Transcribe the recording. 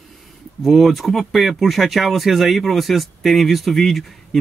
Desculpa por chatear vocês aí, por vocês terem visto o vídeo e